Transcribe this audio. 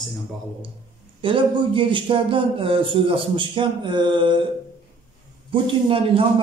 Ilə bağlı olur. Elə bu gedişlərdən söz açmışkən, Putinlə İlham